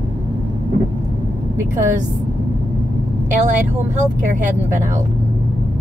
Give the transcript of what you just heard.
Because Allied Home Healthcare hadn't been out.